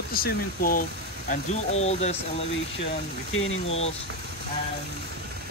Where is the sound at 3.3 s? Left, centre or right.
Left.